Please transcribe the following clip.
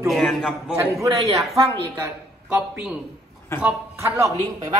แม่นครับ คันผู้ใดอยากฟังอีกก็ก๊อปปิ้ง คัดลอกลิงก์ไป